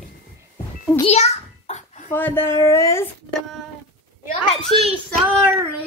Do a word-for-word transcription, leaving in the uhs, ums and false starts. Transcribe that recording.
Yeah. For the rest. Yeah. Actually, sorry.